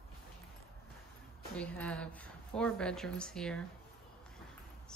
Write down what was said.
We have 4 bedrooms here.